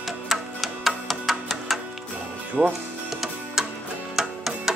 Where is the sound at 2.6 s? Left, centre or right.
Centre.